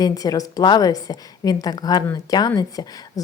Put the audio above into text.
Розплавився, він так гарно тянеться.